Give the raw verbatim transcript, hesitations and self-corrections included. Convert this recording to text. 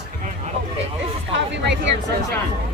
Okay, this is coffee right here.